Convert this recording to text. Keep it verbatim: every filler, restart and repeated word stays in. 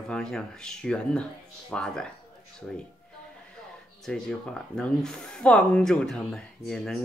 方向旋呐发展，所以这句话能帮助他们，也能。